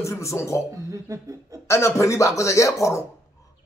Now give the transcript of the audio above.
Mfiri mi so nkɔ. Ɛna panin baako sɛ yɛkɔ no.